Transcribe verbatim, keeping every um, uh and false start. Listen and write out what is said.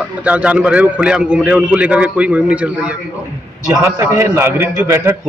जानवर है वो खुलेआम घूम रहे हैं, उनको लेकर के कोई मुहिम नहीं चल रही है। जहाँ तक है नागरिक जो बैठक।